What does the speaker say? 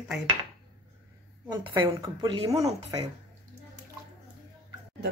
طيب ونطفيو، نكبوا الليمون ونطفيو.